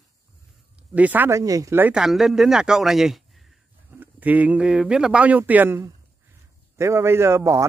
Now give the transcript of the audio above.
Đi sát đấy nhỉ, lấy thẳng lên đến nhà cậu này nhỉ. Thì biết là bao nhiêu tiền. Thế mà bây giờ bỏ.